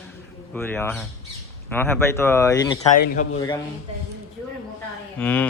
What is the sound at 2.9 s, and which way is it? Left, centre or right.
Speech, left.